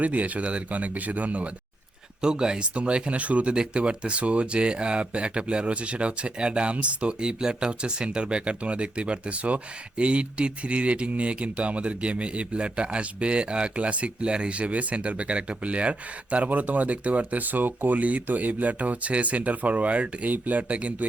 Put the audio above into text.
দিয়েছো তাদেরকে অনেক বেশি ধন্যবাদ। তো গাইজ, তোমরা এখানে শুরুতে দেখতে পারতেছো যে একটা প্লেয়ার রয়েছে, সেটা হচ্ছে অ্যাডামস। তো এই প্লেয়ারটা হচ্ছে সেন্টার ব্যাকার, তোমরা দেখতেই পারতেছো 83 রেটিং নিয়ে কিন্তু আমাদের গেমে এই প্লেয়ারটা আসবে ক্লাসিক প্লেয়ার হিসেবে, সেন্টার ব্যাকার একটা প্লেয়ার। তারপরে তোমরা দেখতে পারতেছো কোহলি। তো এই প্লেয়ারটা হচ্ছে সেন্টার ফরওয়ার্ড। এই প্লেয়ারটা কিন্তু